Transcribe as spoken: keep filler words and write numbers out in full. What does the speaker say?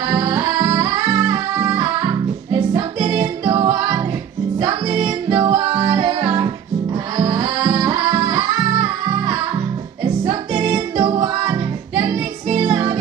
Ah, there's something in the water, something in the water. Ah, there's something in the water that makes me love.